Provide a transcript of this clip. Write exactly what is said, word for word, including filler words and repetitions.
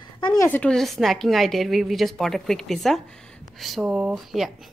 And yes, it was just snacking I did. We, we just bought a quick pizza. So yeah.